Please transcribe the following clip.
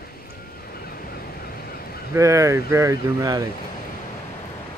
Very, very dramatic.